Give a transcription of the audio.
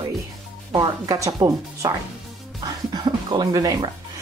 Or Gachapon, sorry. I'm calling the name wrong.